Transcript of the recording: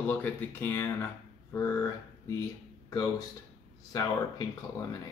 Look at the can for the Ghost Sour Pink Lemonade.